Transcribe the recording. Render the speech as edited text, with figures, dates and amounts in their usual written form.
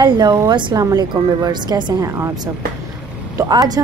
Hello अस्सलाम वालेकुम viewers, कैसे हैं आप सब। तो आज।